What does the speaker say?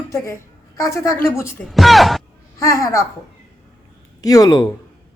থেকে কাছে থাকলে বুঝতে। হ্যাঁ হ্যাঁ, রাখো। কি হলো?